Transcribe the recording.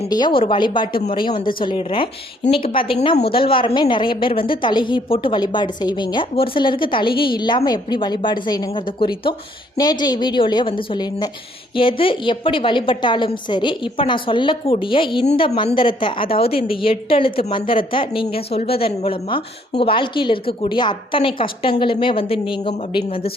வேண்டிய ஒரு வழிபாட்டு முறையும் வந்து சொல்லிடுறேன். இன்றைக்கி பார்த்திங்கன்னா முதல் வாரமே நிறைய பேர் வந்து தளிகை போட்டு வழிபாடு செய்வீங்க. ஒரு சிலருக்கு தளிகை இல்லாமல் எப்படி வழிபாடு செய்யணுங்கிறது குறித்தும் நேற்றைய வீடியோலேயே வந்து சொல்லியிருந்தேன். எது எப்படி வழிபட்டாலும் சரி, இப்போ நான் சொல்லக்கூடிய இந்த மந்திரத்தை, அதாவது இந்த 8 எழுத்து மந்திரத்தை நீங்கள் சொல்வதன் மூலமாக உங்கள் வாழ்க்கையில் இருக்கக்கூடிய அத்தனை கஷ்டங்களுமே வந்து நீங்கும் அப்படின்னு வந்து.